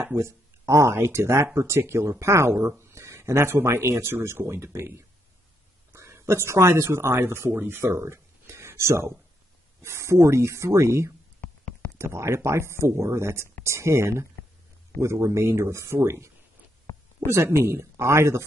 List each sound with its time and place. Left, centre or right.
0.0 s speech: right
16.9 s a sound: left
17.3 s speech: right